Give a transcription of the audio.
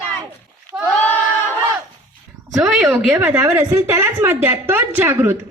जो योग्य पदावर असेल त्यालाच मत द्या, तोच जागृत.